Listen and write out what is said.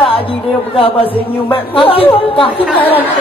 Ji dia peugah bahasa senyum, baik. Kaki, kaki heran.